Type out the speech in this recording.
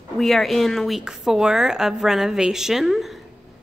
We are in week 4 of renovation.